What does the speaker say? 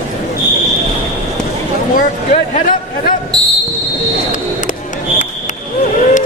A little more. Good. Head up, head up.